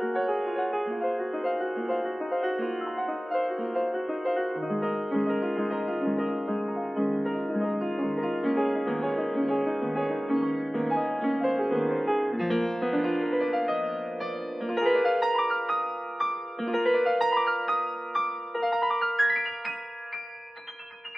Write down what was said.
(no speech)